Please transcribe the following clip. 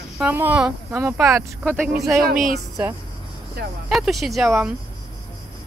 Mamo, mamo, patrz, kotek mi zajął miejsce. Ja tu siedziałam.